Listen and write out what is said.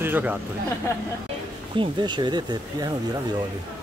Di giocattoli. Qui invece vedete è pieno di ravioli.